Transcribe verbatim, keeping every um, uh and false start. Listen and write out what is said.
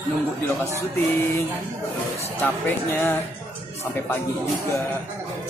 Nunggu di lokasi syuting, terus capeknya sampai pagi juga.